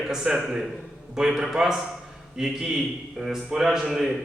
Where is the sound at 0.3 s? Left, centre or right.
Centre.